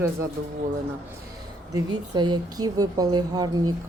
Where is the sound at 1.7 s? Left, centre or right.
Centre.